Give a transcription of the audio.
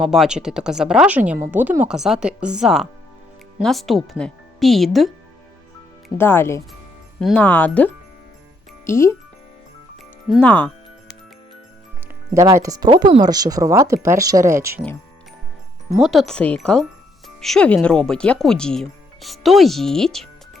Бачити таке зображення, ми будемо казати "за". Наступне під, далі над і на. Давайте спробуємо розшифрувати перше речення. Мотоцикл. Що він робить? Яку дію? Стоїть.